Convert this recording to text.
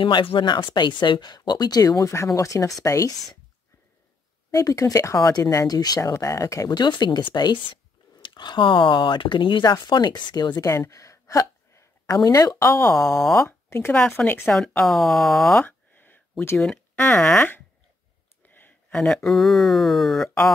We might have run out of space. So what we do when we haven't got enough space, maybe we can fit hard in there and do shell there. Okay, we'll do a finger space. Hard. We're going to use our phonics skills again. H. And we know R. Think of our phonics sound R. We do an A and a R.